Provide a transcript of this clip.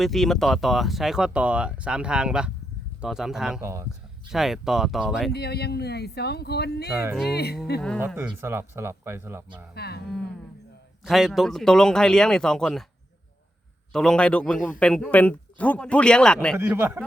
PVC มาต่อใช้ข้อต่อสามทางปะต่อสามทาง ต่อ ใช่ต่อไว้ คนเดียวยังเหนื่อยสองคนนี่ ใช่ โอ้ เขาตื่นสลับสลับไปสลับมา ค่ะ ใครตกลงใครเลี้ยงในสองคนน่ะตกลงใครดูเป็นผู้เลี้ยงหลักเนี่ย ดีมาก